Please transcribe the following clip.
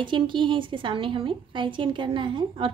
Chain की है, इसके सामने हमें 5 चेन करना है और।